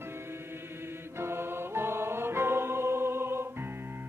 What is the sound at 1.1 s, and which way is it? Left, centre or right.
Music, right.